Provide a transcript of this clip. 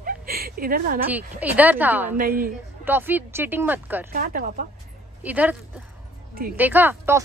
इधर था ना? ठीक, इधर था। नहीं। टॉफी, चीटिंग मत कर। कहाँ था पापा? इधर। ठीक। देखा टॉफी।